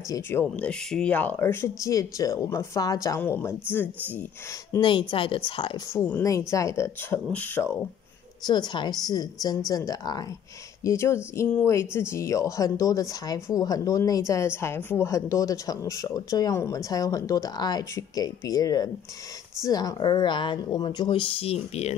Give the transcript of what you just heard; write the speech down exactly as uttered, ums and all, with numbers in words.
解决我们的需要，而是借着我们发展我们自己内在的财富、内在的成熟，这才是真正的爱。也就因为自己有很多的财富，很多内在的财富，很多的成熟，这样我们才有很多的爱去给别人，自然而然我们就会吸引别人。